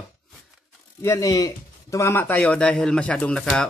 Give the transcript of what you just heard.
Yan eh, tumama tayo dahil masyadong naka